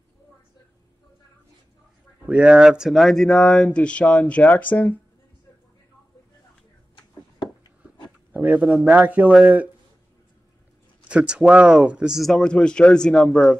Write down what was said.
We have to 99, DeSean Jackson. And we have an immaculate to 12. This is number to his jersey number of